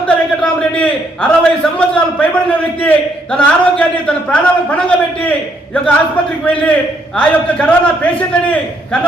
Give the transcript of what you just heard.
వెంకటరామరెడ్డి 60 సంవత్సరాలు పైబడిన వ్యక్తి తన ఆరోగ్యాన్ని, తన ప్రాణాలను పణంగా పెట్టి ఈ యొక్క ఆసుపత్రికి వెళ్లి ఆ యొక్క కరోనా పేషెంట్ అని.